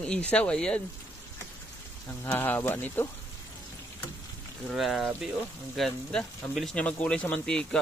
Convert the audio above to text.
Isaw, ayan. Ang hahaba nito. Grabe oh, ang ganda. Ang bilis niya magkulay sa mantika.